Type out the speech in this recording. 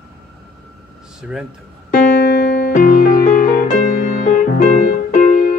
Sorrento.